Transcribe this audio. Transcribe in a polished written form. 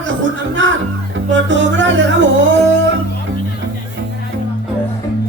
กับคุณอำนาจเปิดตัวมาได้เลยครับผม